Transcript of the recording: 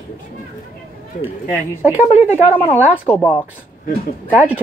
There he is. Yeah, I can't believe they got him on a Lasko box. It's agitating.